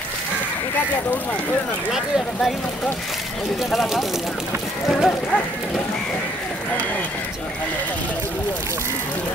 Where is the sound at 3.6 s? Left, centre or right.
Centre.